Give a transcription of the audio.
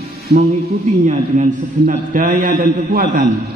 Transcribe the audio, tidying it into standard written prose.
Mengikutinya dengan segenap daya dan kekuatan.